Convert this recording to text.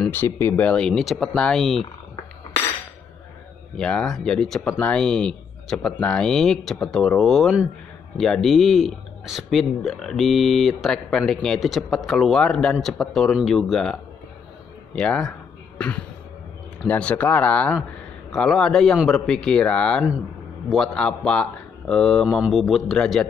Si Pibel ini cepat naik ya, jadi cepat naik, cepat naik, cepat turun. Jadi speed di track pendeknya itu cepat keluar dan cepat turun juga ya. Dan sekarang kalau ada yang berpikiran buat apa membubut derajat.